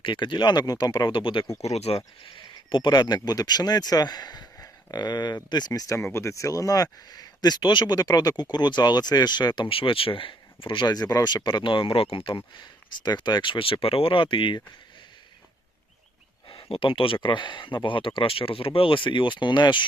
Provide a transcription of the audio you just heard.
Кілька ділянок, ну там, правда, буде кукурудза, попередник буде пшениця, десь місцями буде цілина, десь теж буде, правда, кукурудза, але це ще там швидше врожай зібравши перед Новим роком, там встиг так як швидше переорати і ну, там теж набагато краще розробилося. І основне,